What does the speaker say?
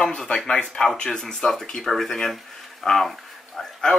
Comes with like nice pouches and stuff to keep everything in. I